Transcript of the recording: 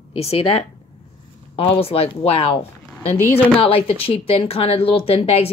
You see that? I was like, wow. And these are not like the cheap, thin kind of little thin bags.